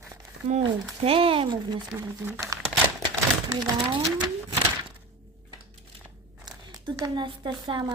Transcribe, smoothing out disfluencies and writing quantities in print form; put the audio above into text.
Му, Тему в нас магазин. Відкриваємо. Тут у нас та сама.